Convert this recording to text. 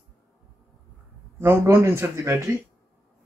Now don't insert the battery.